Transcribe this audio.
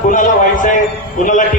कुणाला व्हायचंय, कुणाला.